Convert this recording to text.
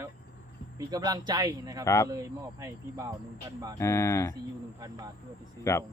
มีกำลังใจนะครับ ครับ ก็เลยมอบให้พี่บ่าว1,000 บาท CU 1,000 บาทเพื่อไปซื้อ ครับ ของ